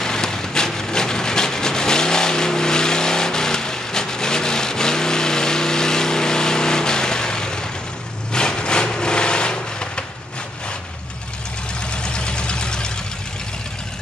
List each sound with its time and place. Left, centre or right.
0.0 s a sound: centre
8.3 s vehicle: centre
11.9 s vehicle: left